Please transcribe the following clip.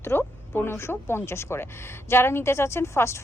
1550 করে। যারা নিতে চাচ্ছেন ফার্স্ট।